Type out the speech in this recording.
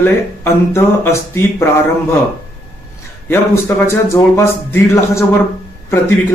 अंत अस्थि प्रारंभ. या पुस्तकाच्या जवळपास 1.5 लाखाच्या वर प्रती विकल्या.